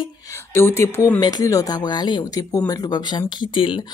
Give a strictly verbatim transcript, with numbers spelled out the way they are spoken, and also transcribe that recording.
E ou te pwomèt li lè w ta prale, ou te pwomèt li ou pap janm kite l.